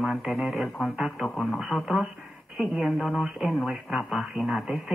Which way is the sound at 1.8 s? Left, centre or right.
Centre.